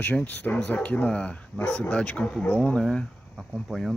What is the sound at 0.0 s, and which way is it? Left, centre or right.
Speech, left.